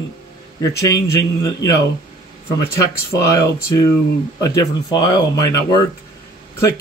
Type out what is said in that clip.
You're changing, you know, from a text file to a different file. It might not work. Click.